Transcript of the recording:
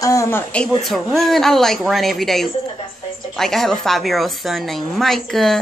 I'm able to run. I like run every day. Like, I have a 5-year-old son named Micah.